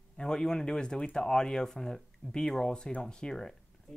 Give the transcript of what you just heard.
And what you want to do is delete the audio from the B-roll so you don't hear it.